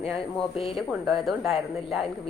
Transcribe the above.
ഞാൻ മൊബൈൽ കൊണ്ടുപോയതും ഉണ്ടായിരുന്നില്ല. എനിക്ക്.